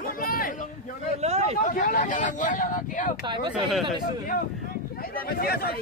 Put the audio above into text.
เลย เขียวเลย ตายเพราะใส่